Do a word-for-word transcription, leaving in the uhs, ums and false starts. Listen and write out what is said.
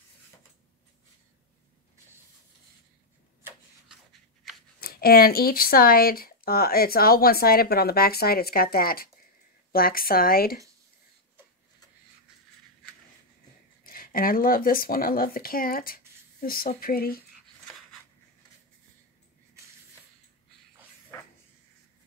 And each side, uh, it's all one-sided, but on the back side, it's got that black side. And I love this one. I love the cat. It's so pretty.